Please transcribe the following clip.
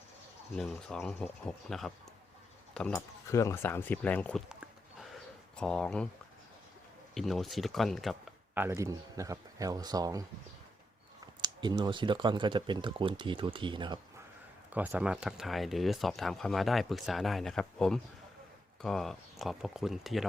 1266 นะครับ สำหรับเครื่อง 30 แรงขุด ของ Innosilicon กับ Aladdin นะครับ L2 Innosilicon ก็จะเป็นตระกูล T2T นะครับ ก็สามารถทักทายหรือสอบถามเข้ามาได้ปรึกษาได้นะครับผม ก็ขอบพระคุณที่รับ